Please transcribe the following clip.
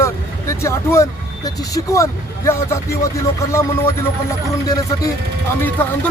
त्याची आठवण, त्याची शिकवण या जातीवादी लोकांना, मनुवादी लोकांना करून देण्यासाठी आम्ही इथं आंदोलन.